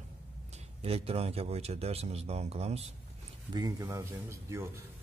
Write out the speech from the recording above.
Elektronika bo'yicha darsimizni davom qilamiz. Bugungi mavzuyimiz diod.